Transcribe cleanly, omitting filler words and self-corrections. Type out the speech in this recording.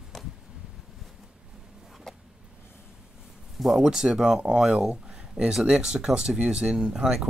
What I would say about oil is that the extra cost of using high